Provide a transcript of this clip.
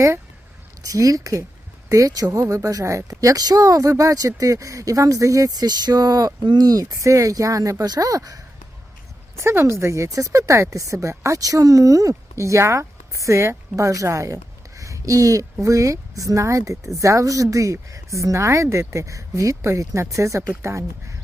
Тільки те, чого ви бажаєте. Якщо ви бачите і вам здається, що ні, це я не бажаю, це вам здається, спитайте себе, а чому я це бажаю? І ви знайдете, завжди знайдете відповідь на це запитання.